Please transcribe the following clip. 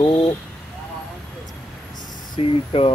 2 seat.